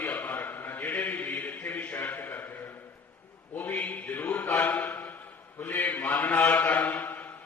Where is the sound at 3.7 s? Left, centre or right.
Left.